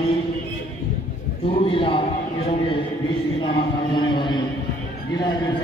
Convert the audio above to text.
चूरू जिला खेलों के भीष्म पितामह कहे जाने वाले जिला।